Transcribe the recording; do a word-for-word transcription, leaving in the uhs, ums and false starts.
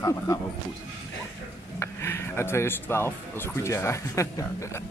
Dan gaan we ook goed. Uit tweeduizend twaalf, dat is een goed jaar. Ja.